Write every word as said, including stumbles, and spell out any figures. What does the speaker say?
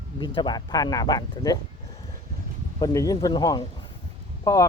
บิณฑบาตผ่านหน้าบ้านเพิ่นเด้ เพิ่นได้ยินเพิ่นฮ้อง พ่อออก